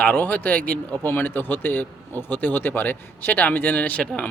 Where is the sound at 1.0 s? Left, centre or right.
Left.